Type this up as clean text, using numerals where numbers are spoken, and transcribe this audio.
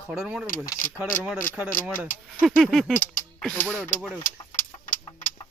খড়র মড়র বলছি, খড়র মড়র খড়র মড়র। ওপরে ওঠ, ওপরে ওঠ।